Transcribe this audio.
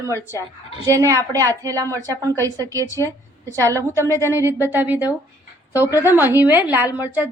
મરચાં, જેને આપણે આથેલા મરચાં પણ કહી શકીએ છીએ. તો ચાલો હું તમને તેની રીત બતાવી દઉં. સૌપ્રથમ અહીં મેં લાલ મરચાં